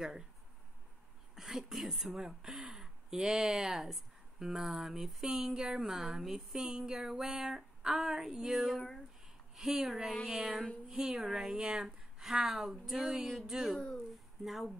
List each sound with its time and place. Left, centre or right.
1.3 s speech: centre
6.7 s a sound: centre
7.0 s speech: centre
8.7 s speech: centre
9.6 s speech: centre